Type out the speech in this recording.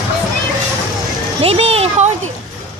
Baby, hold it.